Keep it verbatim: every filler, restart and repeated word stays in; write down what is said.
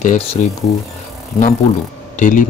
T X seribu enam puluh D lima.